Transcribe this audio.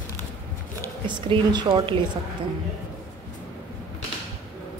Screenshot ले सकते हैं।